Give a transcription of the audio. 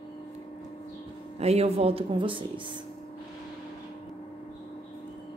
Aí eu volto com vocês.